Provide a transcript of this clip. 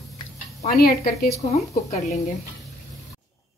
पानी ऐड करके इसको हम कुक कर लेंगे।